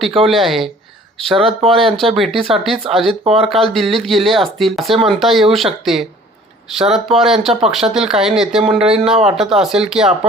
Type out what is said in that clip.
टिकवले आहे. शरद पवार यांच्या भेटीसाठीच अजित पवार काल दिल्लीत गेले असतील, असे म्हणता येऊ शकते. शरद पवार यांच्या पक्षातील काही नेतेमंडळींना वाटत असेल की आपण.